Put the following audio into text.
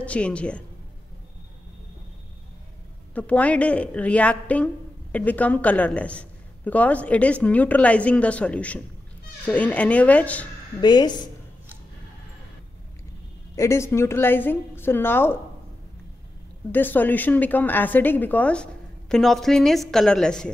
Change here. The point is reacting, it become colorless because it is neutralizing the solution. So in NaOH base, it is neutralizing. So now this solution become acidic because phenolphthalein is colorless here.